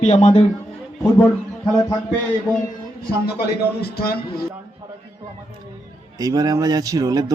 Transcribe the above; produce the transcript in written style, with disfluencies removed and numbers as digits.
আমাদের ফুটবল খেলা থাকবে এবং সান্ধ্যকালীন অনুষ্ঠান। এইবারে আমরা যাচ্ছি রোলের।